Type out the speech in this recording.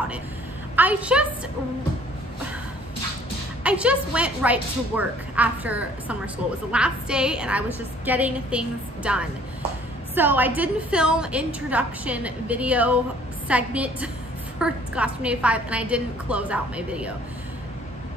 It. I just went right to work after summer school. It was the last day and I was just getting things done. So I didn't film introduction video segment for Classroom Day 5, and I didn't close out my video.